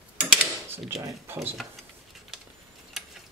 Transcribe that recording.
It's a giant puzzle.